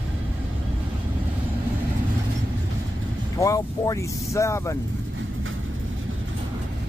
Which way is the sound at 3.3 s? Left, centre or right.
Centre.